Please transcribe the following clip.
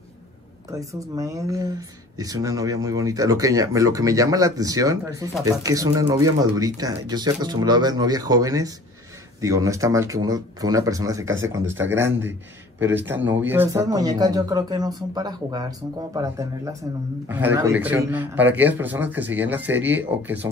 Trae sus medias. Es una novia muy bonita. Lo que me llama la atención es que es una novia madurita. Yo estoy acostumbrado a ver novias jóvenes. Digo, no está mal que una persona se case cuando está grande, pero esta novia. Pero esas muñecas yo creo que no son para jugar, son como para tenerlas en un Ajá, de colección. Vitrina. Para aquellas personas que siguen la serie o que son